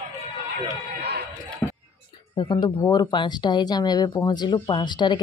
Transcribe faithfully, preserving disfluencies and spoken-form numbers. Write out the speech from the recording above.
ଦେଖନ୍ତୁ, ଭୋର ପାଞ୍ଚଟା ହେଇଛି, ଆମେ ଏବେ ପହଞ୍ଚିଲୁ ପାଞ୍ଚଟାରେ।